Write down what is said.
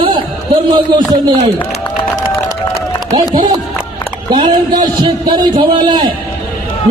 तर मग गोष्ट नाही. काय खरंच, कारण का शेतकरी खवळलाय.